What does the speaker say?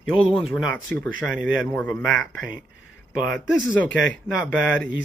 The old ones were not super shiny. They had more of a matte paint. But this is okay. Not bad.